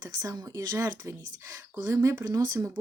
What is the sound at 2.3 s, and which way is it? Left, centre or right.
Speech, right.